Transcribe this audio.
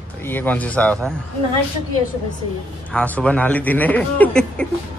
ये कौन सी साफ है? नहा चुकी है सुबह से ही। हाँ सुबह नहा ली थी ने।